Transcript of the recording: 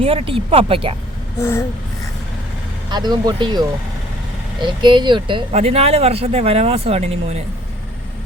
Seniority ഇപ്പം അപ്പയ്ക്കാ. അതും പൊട്ടിക്കുവോ? LKG തൊട്ട്. 14 വർഷത്തെ വനവാസമാണ് ഇനി മോന്.